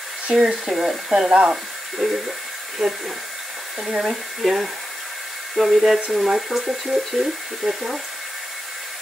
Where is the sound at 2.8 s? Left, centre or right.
Centre.